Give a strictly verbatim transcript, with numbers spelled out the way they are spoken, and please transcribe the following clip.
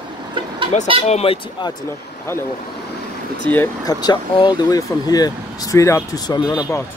Masa Almighty Art no, aha na ɛwɔ. Nti yɛ capture all the way from here straight up to Suame Roundabout.